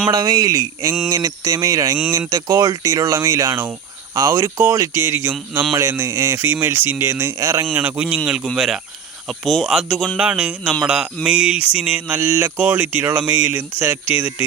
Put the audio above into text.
നമ്മുടെ മെയിൽ എങ്ങനത്തെ മെയിലാണ്, എങ്ങനത്തെ ക്വാളിറ്റിയിലുള്ള മെയിലാണോ ആ ഒരു ക്വാളിറ്റി ആയിരിക്കും നമ്മളേന്ന് ഫീമെയിൽസിന്റെ ഇറങ്ങണ കുഞ്ഞുങ്ങൾക്കും വരാം. അപ്പോൾ അതുകൊണ്ടാണ് നമ്മുടെ മെയിൽസിനെ നല്ല ക്വാളിറ്റിയിലുള്ള മെയിൽ സെലക്ട് ചെയ്തിട്ട്.